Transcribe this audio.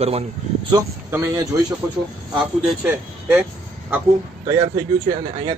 કરવાનું. સો તમે અહીંયા જોઈ શકો છો, આખું જે છે એ આખું તૈયાર થઈ ગયું છે અને અહીંયા.